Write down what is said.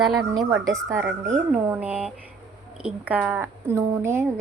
అన్నీ వడ్డిస్తారండి. నూనె, ఇంకా నూనె.